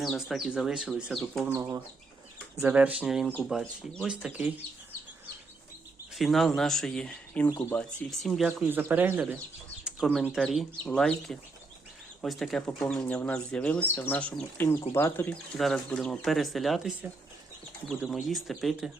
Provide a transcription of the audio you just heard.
У нас так і залишилися до повного завершення інкубації. Ось такий фінал нашої інкубації. Всім дякую за перегляди, коментарі, лайки. Ось таке поповнення в нас з'явилося в нашому інкубаторі. Зараз будемо переселятися, будемо їсти, пити.